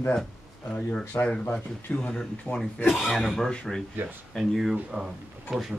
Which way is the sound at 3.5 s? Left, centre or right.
Centre.